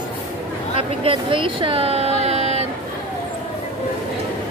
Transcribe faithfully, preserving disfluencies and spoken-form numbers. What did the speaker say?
Happy graduation!